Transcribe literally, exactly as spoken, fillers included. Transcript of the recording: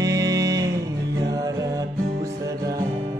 यारा तू सदा।